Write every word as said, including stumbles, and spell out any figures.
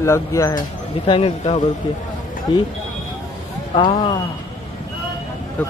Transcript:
लग गया है, दिखाई नहीं देता होगा, रुकिए। ही आ तो।